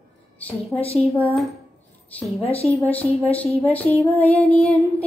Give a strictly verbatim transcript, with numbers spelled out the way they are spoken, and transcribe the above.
శివ శివ శివ శివ శివ శివ శివాయని అంటే.